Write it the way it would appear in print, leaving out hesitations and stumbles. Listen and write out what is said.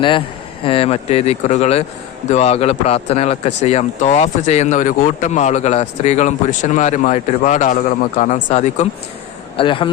മറ്റേ ദിക്റുകൾ, ദുആകൾ, പ്രാർത്ഥനകളൊക്കെ ചെയ്യാം. തവാഫ് ചെയ്യുന്ന ഒരു കൂട്ടം ആളുകളെ, സ്ത്രീകളും പുരുഷന്മാരുമായിട്ട് ഒരുപാട് ആളുകൾ നമുക്ക് കാണാൻ സാധിക്കും.